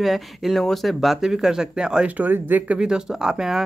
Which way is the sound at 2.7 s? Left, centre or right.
Centre.